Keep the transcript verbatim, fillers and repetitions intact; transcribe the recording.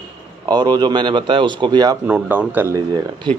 और वो जो मैंने बताया उसको भी आप नोट डाउन कर लीजिएगा, ठीक।